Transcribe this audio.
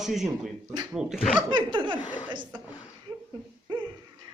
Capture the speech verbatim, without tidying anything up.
Жінкою. Ну, тихенько. Те ж саме.